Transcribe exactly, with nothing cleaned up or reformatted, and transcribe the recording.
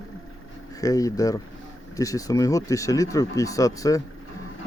Хейдер. дві тисячі сьомий год, тисяча літрів, п'ятдесят С.